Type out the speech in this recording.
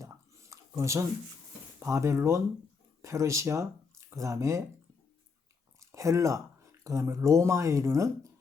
그것은 바벨론, 페르시아, 그 다음에 헬라, 그 다음에 로마에 이르는.